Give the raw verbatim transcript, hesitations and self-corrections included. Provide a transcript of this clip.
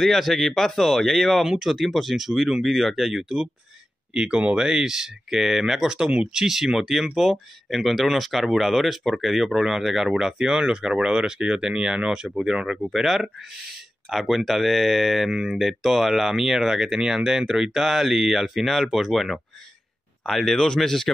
Días, equipazo. Ya llevaba mucho tiempo sin subir un vídeo aquí a YouTube y como veis que me ha costado muchísimo tiempo encontrar unos carburadores porque dio problemas de carburación, los carburadores que yo tenía no se pudieron recuperar a cuenta de, de toda la mierda que tenían dentro y tal, y al final, pues bueno, al de dos meses que